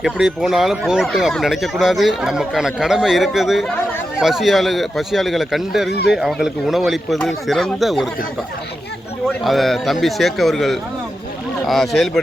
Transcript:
எப்படி போனாலும் போகட்டும் அப்படின்னு நினைக்கக்கூடாது. நமக்கான கடமை இருக்குது. பசியாளுகளை கண்டறிந்து அவங்களுக்கு உணவளிப்பது சிறந்த ஒரு திட்டம். அதை தம்பி சேக் அவர்கள் செயல்படுத்தி.